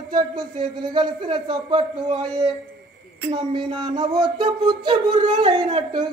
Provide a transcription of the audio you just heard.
చెట్లు చేతులు కలిసిన చప్పట్లు ఆయే, నమ్మిన నవ్వొత్త పుచ్చి బుర్రలైనట్టు.